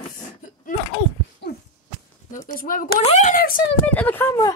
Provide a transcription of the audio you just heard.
No, oh. Look, this is where we're going. Hey, there's something into the camera.